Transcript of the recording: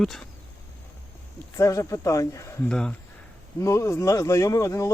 Це вже питання. Да. Ну, знайомий один.